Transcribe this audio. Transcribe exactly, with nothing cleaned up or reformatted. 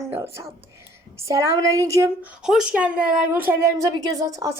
Selamünaleyküm. Hoş geldin Eray Bulut. Evlerimize bir göz at. At.